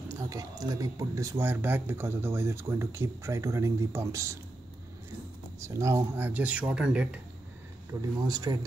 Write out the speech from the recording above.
Okay, let me put this wire back because otherwise it's going to keep try to running the pumps. So now I've just shortened it to demonstrate.